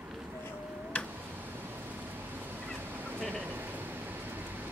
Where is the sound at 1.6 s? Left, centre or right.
Right.